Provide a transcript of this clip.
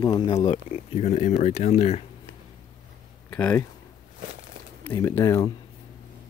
On, now look, you're going to aim it right down there. Okay? Aim it down.